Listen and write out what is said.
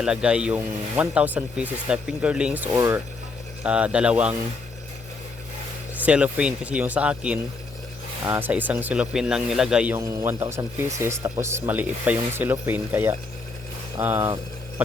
Ilalagay yung 1,000 pieces na fingerlings or dalawang cellophane, kasi yung sa akin, sa isang cellophane lang nilagay yung 1,000 pieces, tapos maliit pa yung cellophane, kaya pag